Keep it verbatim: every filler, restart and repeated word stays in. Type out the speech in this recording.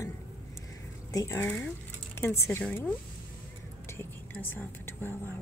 They are considering taking us off a twelve hour.